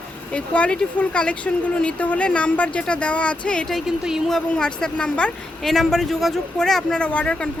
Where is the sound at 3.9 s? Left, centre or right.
Centre.